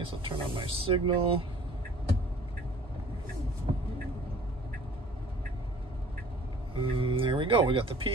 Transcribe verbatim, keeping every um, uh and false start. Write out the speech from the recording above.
So turn on my signal. And there we go. We got the P.